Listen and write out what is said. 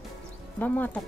Vamos a tapar.